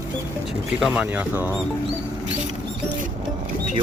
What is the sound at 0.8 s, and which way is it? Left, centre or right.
Speech, centre.